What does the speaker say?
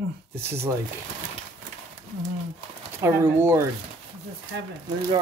This is like a reward. This is heaven. This is our